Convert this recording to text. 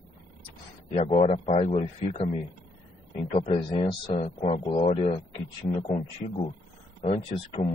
E agora, Pai, glorifica-me em tua presença com a glória que tinha contigo antes que o